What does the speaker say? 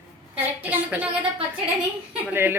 కరెక్ట్గా అనుకున్నావు కదా పచ్చడిని. మళ్ళీ.